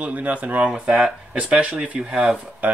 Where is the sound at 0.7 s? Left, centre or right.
Centre.